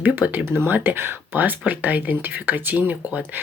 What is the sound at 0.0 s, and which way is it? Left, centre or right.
Speech, right.